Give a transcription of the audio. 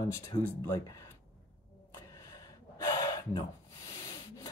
Who's like, no.